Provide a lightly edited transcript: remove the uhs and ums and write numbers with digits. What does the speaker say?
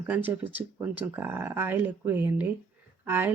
అందుకని చెప్పేసి కొంచెం ఆయిల్ ఎక్కువ వేయండి. ఆయిల్.